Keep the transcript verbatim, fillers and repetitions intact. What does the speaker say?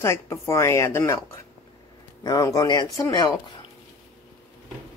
Like before I add the milk. Now I'm going to add some milk.